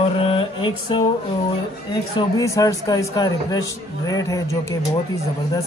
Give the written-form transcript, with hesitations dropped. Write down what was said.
और 120 हर्ट्ज़ का इसका रिफ्रेश रेट है, जो कि बहुत ही ज़बरदस्त।